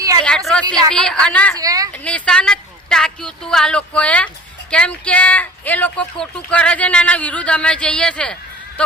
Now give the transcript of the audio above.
Atrocity અને નિશાન જ ટાંક્યું હતું આ લોકોએ, કેમ કે એ લોકો ખોટું કરે છે ને એના વિરુદ્ધ અમે જઈએ છે. તો.